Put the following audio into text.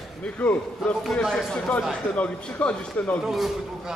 Michu, prostujesz się, przychodzisz te nogi, przychodzisz te nogi.